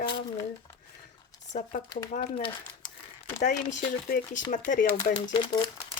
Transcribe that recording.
Zapakowane. Wydaje mi się, że tu jakiś materiał będzie, bo